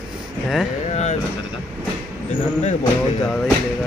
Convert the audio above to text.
हैं? बहुत ज़्यादा ही लेगा।